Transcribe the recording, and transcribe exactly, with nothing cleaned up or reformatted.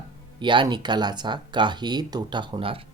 या निकालाचा काहीही तोटा होणार.